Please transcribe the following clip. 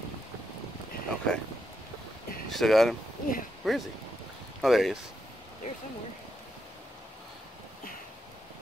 Okay. You still got him? Yeah. Where is he? Oh, there he is. There somewhere.